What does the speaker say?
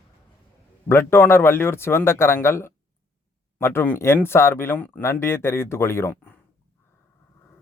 Blood donor Valliyur சிவந்த கரங்கள் மற்றும் என் சார்பிலும் நன்றியை தெரிவித்துக் கொள்கிறோம்.